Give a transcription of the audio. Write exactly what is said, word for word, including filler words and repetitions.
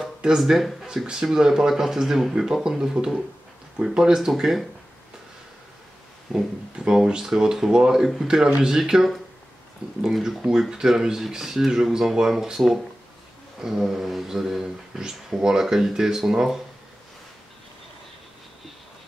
S D, c'est que si vous n'avez pas la carte S D, vous pouvez pas prendre de photos, vous pouvez pas les stocker. Donc vous pouvez enregistrer votre voix, écouter la musique. Donc du coup, écouter la musique, si je vous envoie un morceau, euh, vous allez juste pour voir la qualité sonore.